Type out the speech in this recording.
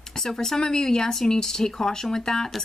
So for some of you, yes, you need to take caution with that. This